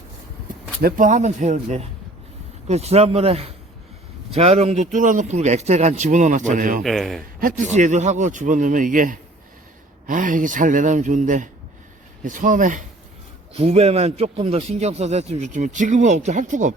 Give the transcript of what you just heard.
몇 번 하면 돼요, 이제. 그 지난번에 재활용도 뚫어놓고 엑셀간 집어넣어놨잖아요. 맞아요. 예. 했듯이 얘도 하고 집어넣으면 이게, 이게 잘 내놔면 좋은데, 처음에 구배만 조금 더 신경 써서 했으면 좋지만, 지금은 어떻게 할 수가 없.